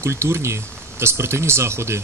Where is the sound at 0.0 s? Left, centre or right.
Right.